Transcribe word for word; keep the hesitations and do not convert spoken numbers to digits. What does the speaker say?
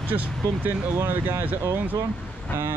Just bumped into one of the guys that owns one. And